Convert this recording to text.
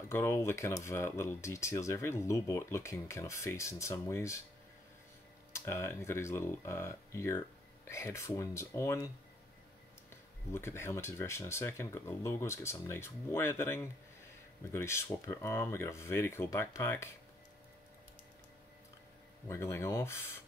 Got all the kind of little details there. Very Lobot looking kind of face in some ways. And he's got his little ear headphones on. Look at the helmeted version in a second. Got the logos, got some nice weathering. We've got his swap out arm. We've got a very cool backpack. Wiggling off.